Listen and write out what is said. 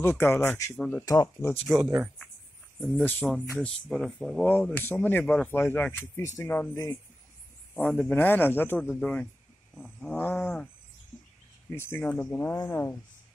Lookout actually from the top. Let's go there. And this one, this butterfly. Whoa, there's so many butterflies actually feasting on the bananas. That's what they're doing. Feasting on the bananas.